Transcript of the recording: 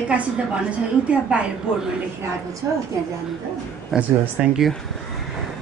एक्कासी त भन्न सक्यो, त्यहाँ बाहिर बोर्डमा लेखिरहेको छ, त्यहाँ जानु त। हजुर, हस्, thank you.